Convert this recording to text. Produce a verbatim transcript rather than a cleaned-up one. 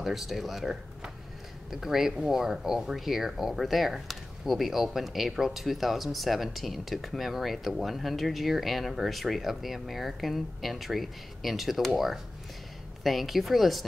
Mother's Day letter. The Great War Over Here, Over There will be open April two thousand seventeen to commemorate the one hundred year anniversary of the American entry into the war. Thank you for listening.